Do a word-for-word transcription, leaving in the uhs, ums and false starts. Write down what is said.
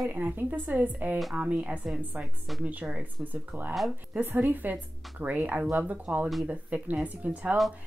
And I think this is a Ami Essence like signature exclusive collab. This hoodie fits great. I love the quality, the thickness. You can tell